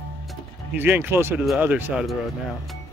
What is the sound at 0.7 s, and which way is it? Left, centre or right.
Speech, centre.